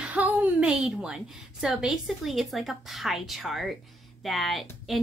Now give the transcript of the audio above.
Homemade one. So basically it's like a pie chart that, and